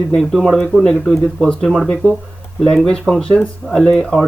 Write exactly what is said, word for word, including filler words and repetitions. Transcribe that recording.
Negative ಮಾಡಬೇಕು, negative ಇದ್ದಿದ್ದು positive ಮಾಡಬೇಕು. ಲ್ಯಾಂಗ್ವೇಜ್ ಫಂಕ್ಷನ್ಸ್, ಅಲ್ಲೇ.